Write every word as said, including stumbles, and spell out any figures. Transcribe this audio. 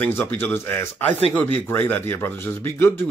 Things up each other's ass. I think it would be a great idea, brothers. It'd be good to